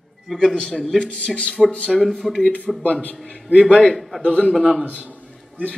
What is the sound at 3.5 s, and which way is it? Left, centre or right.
Speech, right.